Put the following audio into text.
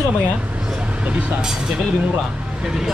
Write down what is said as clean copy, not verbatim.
Bang ya? Nggak bisa, MPV lebih murah.